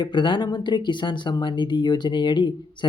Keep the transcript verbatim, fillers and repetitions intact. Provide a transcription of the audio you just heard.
ಪ್ರಧಾನಮಂತ್ರಿ ಕಿಸಾನ್ ಸಮ್ಮಾನ್ ನಿಧಿ ಯೋಜನೆಯಡಿ.